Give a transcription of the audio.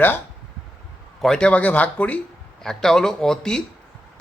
কয়টা ভাগে ভাগ করি? একটা হলো অতীত।